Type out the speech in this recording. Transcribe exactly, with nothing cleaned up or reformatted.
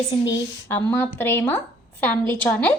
చేసింది అమ్మ ప్రేమ family channel.